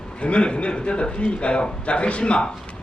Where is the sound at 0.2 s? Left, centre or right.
Left.